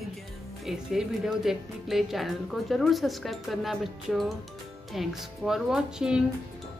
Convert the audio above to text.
ऐसे वीडियो देखने के लिए चैनल को ज़रूर सब्सक्राइब करना बच्चों। Thanks for watching.